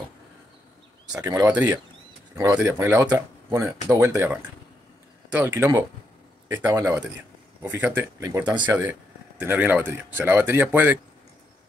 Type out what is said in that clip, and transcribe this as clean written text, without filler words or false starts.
Saquemos la batería. Saquemos la batería, pone la otra, pone dos vueltas y arranca. Todo el quilombo estaba en la batería. Vos fíjate la importancia de tener bien la batería. O sea, la batería puede